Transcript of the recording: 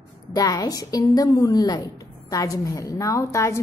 Dash in the moonlight, Taj Mahal. Now Taj